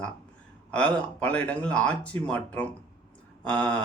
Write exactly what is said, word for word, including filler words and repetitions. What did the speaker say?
அதாவது பல இடங்கள் ஆட்சி மாற்றம்.